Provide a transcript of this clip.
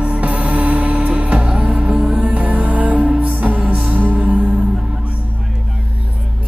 To harbor your obsessions.